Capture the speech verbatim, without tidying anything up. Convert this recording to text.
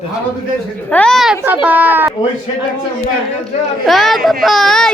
হ্যাঁ বাবা। ওই সেটা। হ্যাঁ বাবা।